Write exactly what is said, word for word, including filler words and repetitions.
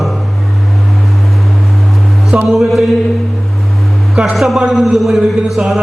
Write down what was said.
സമൂഹത്തിൽ കഷ്ടപ്പാട് ദുരിതമനുഭവിക്കുന്ന സാധാ.